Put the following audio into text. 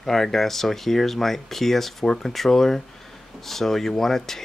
Alright guys, so here's my PS4 controller. So you want to